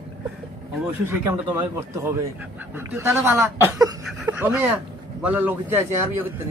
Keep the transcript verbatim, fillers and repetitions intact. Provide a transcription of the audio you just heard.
অবশ্যই সেই কামটা তোমাকে করতে হবে। তুই তাহলে পালা। ও মিয়া বলে লোক ইচ্ছা আছে আর বিয়ে করতে।